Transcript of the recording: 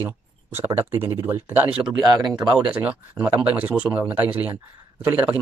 No? Usa ka productive individual. Tagaan ni sila problema kaning trabaho diha sa inyo. Ang matambay, masismoso, mga matay nga silingan. Actually kada pag.